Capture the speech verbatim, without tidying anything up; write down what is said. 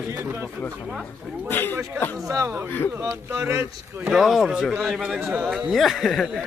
Kurwa, flesza nie ma. Gośka to samo. Motoreczku. Dobrze. Nie będę grzebał. Nie!